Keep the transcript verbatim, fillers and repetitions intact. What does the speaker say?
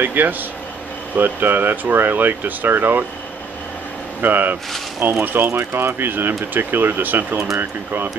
I guess. But uh, that's where I like to start out uh, almost all my coffees, and in particular the Central American coffee.